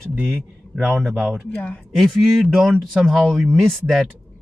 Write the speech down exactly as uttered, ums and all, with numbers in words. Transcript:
The roundabout. Yeah. If you don't somehow miss that.